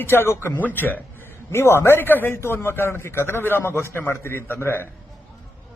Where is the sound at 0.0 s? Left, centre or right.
Left.